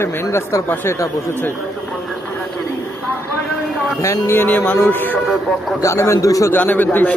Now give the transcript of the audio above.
Main রাস্তার পাশে এটা বসেছে। ভ্যান নিয়ে নিয়ে মানুষ জানাবেন 200, জানাবেন 300।